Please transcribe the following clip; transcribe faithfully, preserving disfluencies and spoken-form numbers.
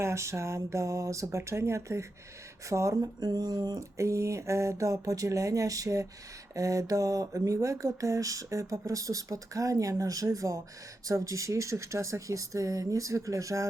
Zapraszam do zobaczenia tych form mm, i e, do podzielenia się, e, do miłego też e, po prostu spotkania na żywo, co w dzisiejszych czasach jest niezwykle rzadkie.